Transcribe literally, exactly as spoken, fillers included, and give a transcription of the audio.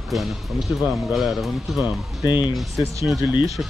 Bacana. Vamos que vamos, galera, vamos que vamos. Tem cestinho de lixo.